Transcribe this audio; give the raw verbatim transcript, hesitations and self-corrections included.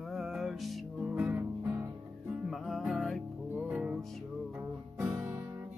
Passion, my portion.